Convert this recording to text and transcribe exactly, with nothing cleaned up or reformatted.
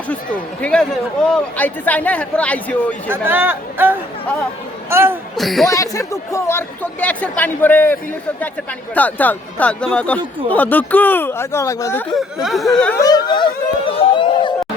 অসুস্থ, ঠিক আছে, ও আইতে চায় না, এরপর আইছে ও ইসে। ও এক্সের দুঃখ, আর চোখ দিয়ে এক্সের পানি পড়ে, বিলের চোখ দিয়ে এক্সের পানি পড়ে। থাক থাক থাক, তোমার তোমার দুঃখ আর করা লাগবে না, দুঃখ।